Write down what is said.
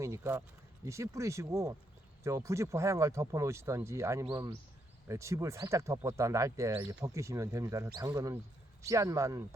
이니까 이 씨 뿌리시고 저 부직포 하얀 걸 덮어 놓으시던지 아니면 집을 살짝 덮었다 날 때 벗기시면 됩니다. 그래서 당근은 씨앗만.